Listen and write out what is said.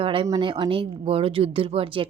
লড়াই মানে অনেক বড় যুদ্ধের পর যে।